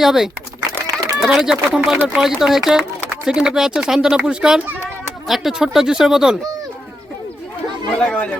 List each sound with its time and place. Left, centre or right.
0.0 s speech: centre
7.9 s speech: centre